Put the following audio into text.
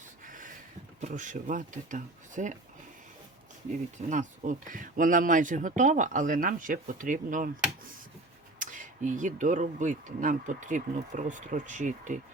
Прошивати так, все. Дивіться, у нас от вона майже готова, але нам ще потрібно її доробити. Нам потрібно прострочити.